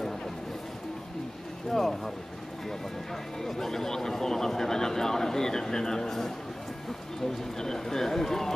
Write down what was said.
Olli Muotka kolmantena, Janne Ahonen viidentenä. Ja nyt.